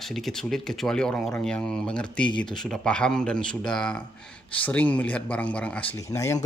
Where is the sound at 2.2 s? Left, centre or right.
Centre.